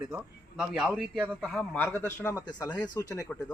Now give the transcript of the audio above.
ನಾವು ಯಾವ ರೀತಿಯಾದಂತಹ ಮಾರ್ಗದರ್ಶನ ಮತ್ತು ಸಲಹೆ ಸೂಚನೆ ಕೊಟ್ಟಿದ್ದು.